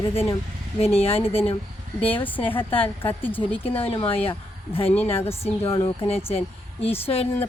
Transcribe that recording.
നും വിനയാനിതനും ദൈവസ്നേഹത്താൽ കത്തിജ്വലിക്കുന്നവനുമായ ധന്യൻ Augustine John ഊക്കനച്ചൻ ഈശോയിൽ നിന്ന്.